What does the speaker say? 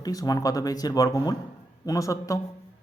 সমান কত পেয়েছি এর বর্গমূল? 69।